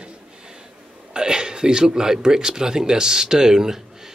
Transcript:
These look like bricks, but I think they're stone.